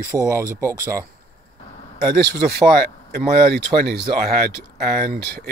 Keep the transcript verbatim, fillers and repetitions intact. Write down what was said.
Before I was a boxer. Uh, this was a fight in my early twenties that I had, and